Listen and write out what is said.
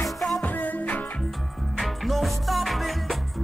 Stopping, no stopping.